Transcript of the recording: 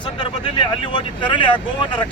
ಸಂದರ್ಭದಲ್ಲಿ ಅಲ್ಲಿ ಹೋಗಿ ತೆರಳಿ ಆ ಗೋವನ್ನು.